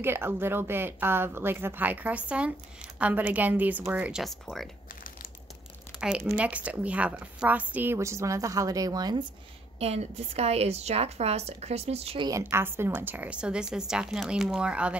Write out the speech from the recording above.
Get a little bit of like the Piecrust scent, but again, these were just poured. All right, next we have Frosty, which is one of the holiday ones. And this guy is Jack Frost, Christmas Tree, and Aspen Winter. So this is definitely more of an